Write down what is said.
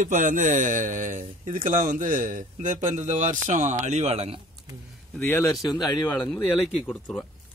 இப்போ வந்து இதுக்கெல்லாம் வந்து இந்த வருஷம் அழிவாழைங்க. இது ஏலரிசி வந்து அழிவாழைங்கும் போது இலைக்கு கொடுத்துருவேன்.